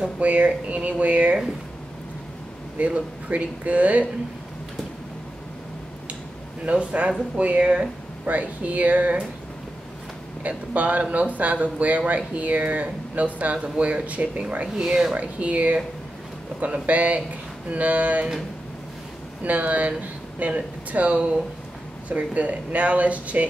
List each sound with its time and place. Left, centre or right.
0.2 s speech: right
2.8 s speech: right
6.6 s speech: right
8.3 s speech: right
10.4 s speech: right
14.7 s speech: centre
15.1 s speech: right
19.4 s speech: right